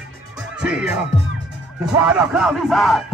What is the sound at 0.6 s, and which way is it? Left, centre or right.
Music, centre.